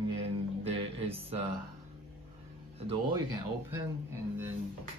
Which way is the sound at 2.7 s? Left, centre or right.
Centre.